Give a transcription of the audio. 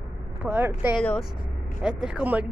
Parte 2. Este es como el